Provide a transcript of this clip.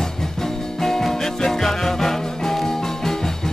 This is Carnival.